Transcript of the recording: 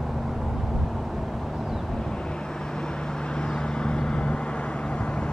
(no speech)